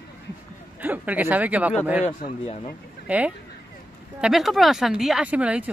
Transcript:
Porque sabe que va a comer. Estúpido trae la sandía, ¿no? ¿Eh? ¿También has comprado una sandía? Ah, sí, me lo ha dicho.